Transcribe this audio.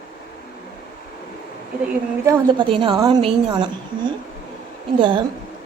இதான் வந்து பார்த்திங்கன்னா மெய்ஞானம். இந்த.